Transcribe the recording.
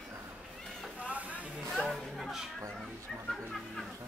In his own image.